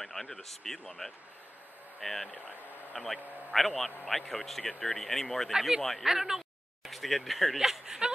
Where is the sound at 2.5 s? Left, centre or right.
Left.